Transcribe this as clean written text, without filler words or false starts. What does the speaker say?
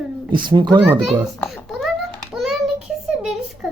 İsmini koymadık ona. Bunların ikisi deniz kızı.